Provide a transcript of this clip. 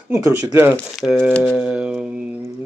Ну, короче, для